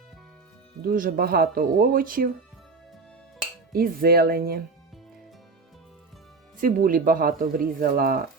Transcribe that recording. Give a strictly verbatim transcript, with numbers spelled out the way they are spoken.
Дуже багато овочів і зелені. Цибулі багато врізала.